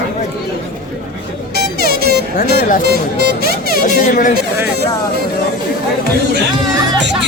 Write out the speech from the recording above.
ನನ್ನ last. Ashwini madam.